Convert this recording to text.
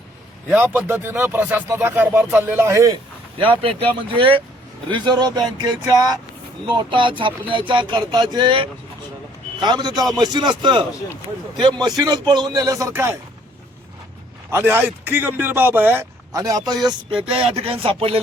या पद्धतीनं प्रशासनाचा कारभार चाललेला आहे. या पेट्या म्हणजे रिझर्व्ह बँकेच्या नोटा छापण्याच्या करता जे काय म्हणजे त्याला मशीन असतं, ते मशीनच पळवून नेल्यासारखं आहे. आणि हा इतकी गंभीर बाब आहे. आणि आता हे पेट्या या ठिकाणी सापडलेल्या.